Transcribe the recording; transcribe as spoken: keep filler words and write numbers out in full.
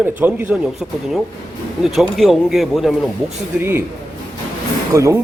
전기선이 없었거든요. 근데 전기가 온 게 뭐냐면은 목수들이 그 용.